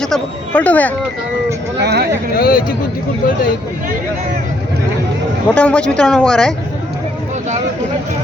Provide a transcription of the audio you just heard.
शकता. पलटो भैया. मोठ्या मोबाईलची मित्रांनो वगैरे आहे.